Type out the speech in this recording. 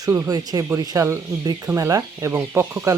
শুরু হয়েছে বরিশাল বৃক্ষমেলা এবং পক্ষকাল।